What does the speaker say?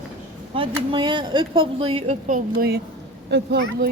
Hadi Maya, öp ablayı, öp ablayı. Öp ablayı.